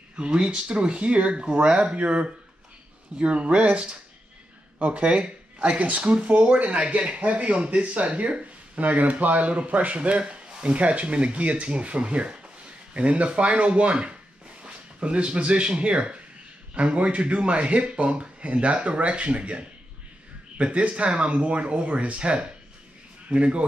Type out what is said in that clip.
Reach through here, grab your wrist, okay? I can scoot forward and I get heavy on this side here, and I can apply a little pressure there and catch him in the guillotine from here. And then the final one, from this position here, I'm going to do my hip bump in that direction again. But this time I'm going over his head. I'm gonna go